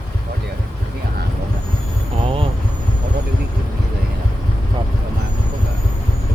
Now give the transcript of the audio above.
เพราะเดี๋ยวนี่เอาหางลงแล้ว อ๋อ เพราะรถได้วิ่งขึ้นตรงนี้เลยนะครับ ครับ ประมาณก็